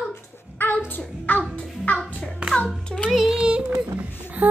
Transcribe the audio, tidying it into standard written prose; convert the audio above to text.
Outer, outer, outer, outer ring.